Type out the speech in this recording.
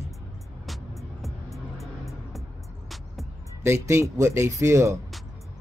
They think what they feel.